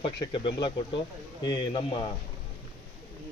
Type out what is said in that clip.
ಪಕ್ಷಕ್ಕೆ ಬೆಂಬಲ ಕೊಟ್ಟು ಈ ನಮ್ಮ.